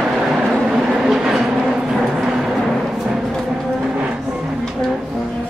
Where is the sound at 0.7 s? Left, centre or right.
Centre.